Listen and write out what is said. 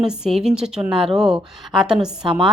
సేవించుచున్నారో అతను.